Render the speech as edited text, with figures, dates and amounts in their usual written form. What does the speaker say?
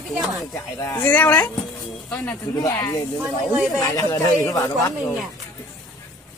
Video đấy. Tôi là thứ nhà. Mời mọi người về ăn cơm chay với quán mình nhỉ.